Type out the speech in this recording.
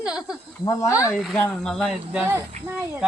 मला नाही येत गाणं, मला नाही येत dance. नाही येत.